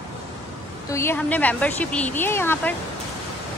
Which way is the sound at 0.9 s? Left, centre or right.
Centre.